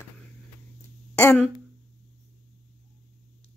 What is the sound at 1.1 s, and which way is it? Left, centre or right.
Speech, centre.